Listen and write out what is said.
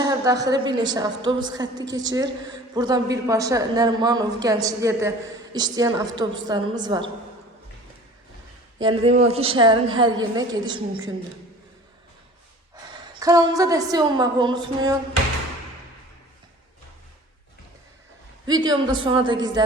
Şəhər daxili bir neçə avtobus xətti keçir. Buradan birbaşa Nərimanov Gəncliyə də işləyən avtobuslarımız var. Yəni demək olar ki, şəhərin hər yerinə gediş mümkündür. Kanalımıza dəstək olmağı unutmayın. Videomu da sona da gizlədim.